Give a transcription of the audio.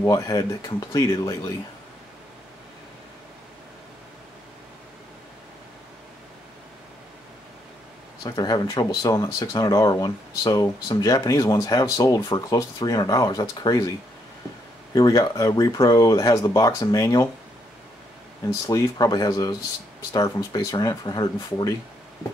What had completed lately. It's like they're having trouble selling that $600 one. So some Japanese ones have sold for close to $300. That's crazy. Here we got a repro that has the box and manual and sleeve. Probably has a styrofoam spacer in it for $140.